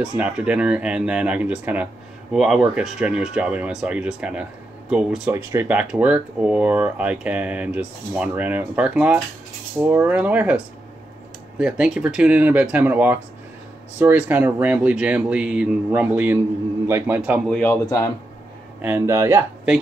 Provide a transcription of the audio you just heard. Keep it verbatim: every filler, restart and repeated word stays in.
And after dinner, and then I can just kinda, well, I work a strenuous job anyway, so I can just kinda go like straight back to work, or I can just wander around out in the parking lot or around the warehouse. So yeah, thank you for tuning in about ten minute walks. Sorry it's kind of rambly, jambly, and rumbly, and like my tumbly all the time. And uh, yeah, thank you.